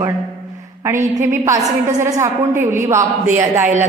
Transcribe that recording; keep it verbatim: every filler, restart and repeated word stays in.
पण. आणि इथे मी पाच मिनटं जरा झाकून ठेवली वाफ द्यायला.